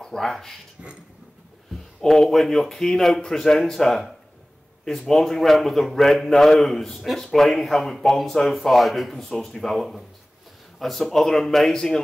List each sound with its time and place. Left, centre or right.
0.0 s speech: centre
0.8 s a sound: centre
2.0 s speech: centre